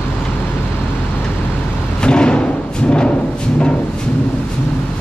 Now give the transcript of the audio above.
(no speech)